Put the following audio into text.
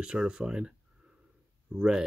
Certified red.